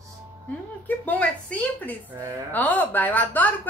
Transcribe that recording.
Que bom, é simples. É. Oba, eu adoro.